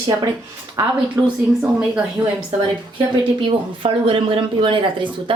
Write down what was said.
આપણે આ weight loss drinks હું મેં કહ્યું એમ સવારે ભૂખ્યા પેટે પીવો, હુંફાળું ગરમ ગરમ પીવો અને રાત્રે સૂતા.